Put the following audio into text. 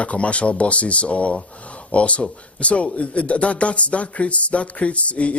Commercial buses or so. So that creates.